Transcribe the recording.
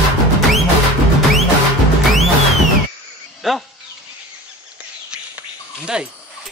എന്തായി?